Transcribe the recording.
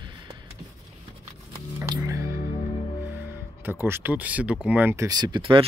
Також тут всі документи, всі підтверджені.